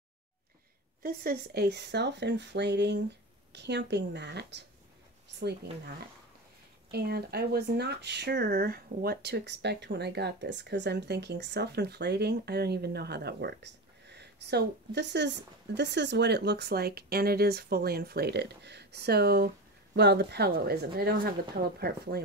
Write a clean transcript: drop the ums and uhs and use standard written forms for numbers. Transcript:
This is a self-inflating camping mat, sleeping mat, and I was not sure what to expect when I got this because I'm thinking self-inflating, I don't even know how that works. So this is what it looks like, and it is fully inflated. So, well, the pillow isn't. I don't have the pillow part fully